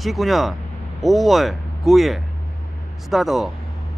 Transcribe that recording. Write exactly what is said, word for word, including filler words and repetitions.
십구 년 오월 구일 스타트.